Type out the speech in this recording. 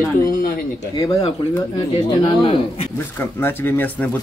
އޭ ބަލާ ކުޅި ޓޭސްޓެއް ނާންނާނެ. Быстро, на тебе местные.